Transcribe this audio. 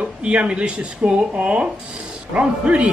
Yummilicious score of from Foodie